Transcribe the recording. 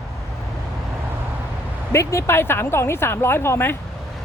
บิ๊กนี่ไป3กล่องนี่300พอไหม?